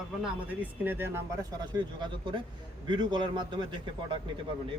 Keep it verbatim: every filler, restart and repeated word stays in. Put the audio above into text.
পারবেন না, আমাদের স্ক্রিনে দেওয়া নাম্বারে সরাসরি যোগাযোগ করে ভিডিও কলের মাধ্যমে দেখে প্রোডাক্ট নিতে পারবেন।